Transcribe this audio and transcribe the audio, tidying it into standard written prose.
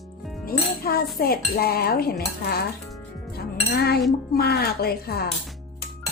นี่ค่ะเสร็จแล้วเห็นไหมคะ ทำง่ายมากๆเลยค่ะ